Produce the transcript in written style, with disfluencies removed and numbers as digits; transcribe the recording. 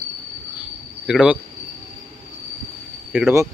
इकडं बघ, इकडं बघ.